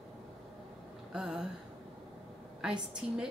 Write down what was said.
Iced tea mix.